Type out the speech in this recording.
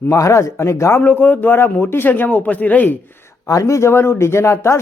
મહારાજ અને ગામ લોકો દ્વારા મોટી સંખ્યામાં ઉપસ્થિત રહી આર્મી જવાનો ડીજેના તાલ.